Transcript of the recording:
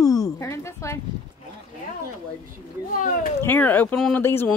Turn it this way. Here, open one of these ones.